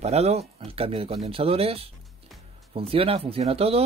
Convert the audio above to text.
Parado, el cambio de condensadores. Funciona, funciona todo.